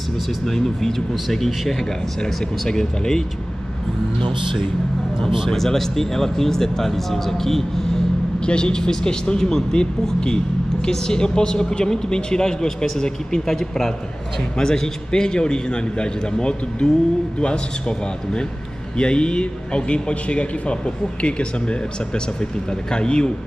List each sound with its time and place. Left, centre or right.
0.5 s a man's voice: centre
5.5 s a man's voice: centre
8.4 s a man's voice: left